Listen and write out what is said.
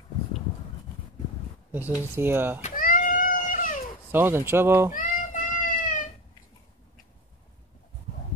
This is the someone's in trouble.